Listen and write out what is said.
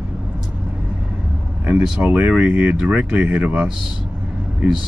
And this whole area here directly ahead of us is